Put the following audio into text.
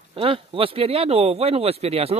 A? Vă speriat? Nu, voi nu vă speriați, nu?